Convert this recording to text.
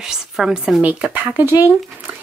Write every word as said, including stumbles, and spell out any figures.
From some makeup packaging.